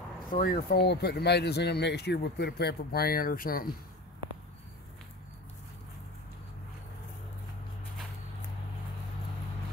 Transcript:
3 or 4, put tomatoes in them. Next year we'll put a pepper plant or something.